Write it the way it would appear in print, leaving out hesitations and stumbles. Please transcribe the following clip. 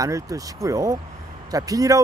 않을 듯이고요. 자, 비닐하우스.